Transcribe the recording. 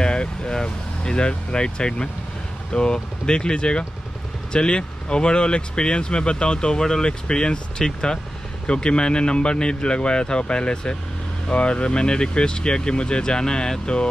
इधर right side में, तो देख लीजिएगा। चलिए ओवरऑल एक्सपीरियंस मैं बताऊं तो ओवरऑल एक्सपीरियंस ठीक था, क्योंकि मैंने नंबर नहीं लगवाया था पहले से और मैंने रिक्वेस्ट किया कि मुझे जाना है तो।